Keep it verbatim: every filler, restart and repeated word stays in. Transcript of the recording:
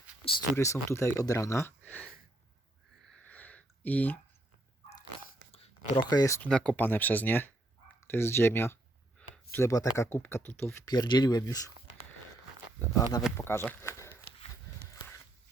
Szczury są tutaj od rana. I trochę jest tu nakopane przez nie. To jest ziemia. Tutaj była taka kubka, to to wypierdzieliłem już. A nawet pokażę.